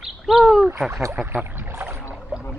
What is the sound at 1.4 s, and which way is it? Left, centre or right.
Rowboat, right.